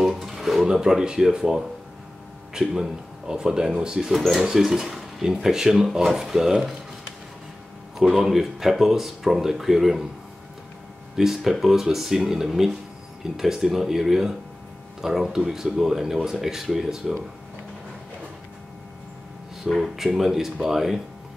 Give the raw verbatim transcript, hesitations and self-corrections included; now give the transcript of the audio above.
The owner brought it here for treatment or for diagnosis. So diagnosis is infection of the colon with pebbles from the aquarium. These pebbles were seen in the mid-intestinal area around two weeks ago, and there was an x-ray as well. So treatment is by